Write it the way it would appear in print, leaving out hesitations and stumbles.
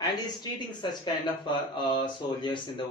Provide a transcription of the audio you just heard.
And he's treating such kind of soldiers in the